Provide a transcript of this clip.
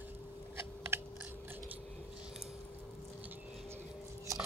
(no speech)